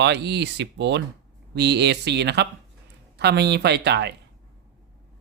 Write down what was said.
120 โวลต์ VAC นะครับ ถ้าไม่มีไฟจ่าย